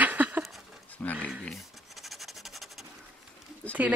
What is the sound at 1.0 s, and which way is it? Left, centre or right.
Speech, left.